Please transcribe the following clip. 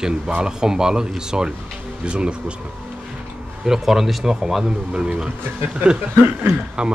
Baliq, xom baliq и соль. Безумно вкусно. Или qorinda hech nima qolmadimi, bilmayman. Hamma.